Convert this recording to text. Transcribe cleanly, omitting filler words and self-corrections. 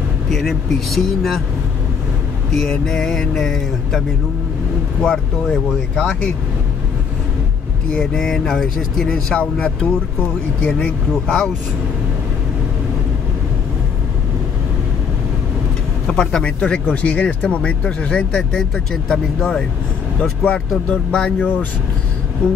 Tienen piscina, tienen también un cuarto de bodegaje, a veces tienen sauna turco y tienen clubhouse. Este apartamento se consigue en este momento 60, 70, 80 mil dólares. Dos cuartos, dos baños, un